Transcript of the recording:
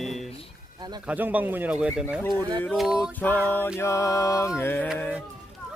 가정 방문이라고 해야 되나요? 소리로 찬양해.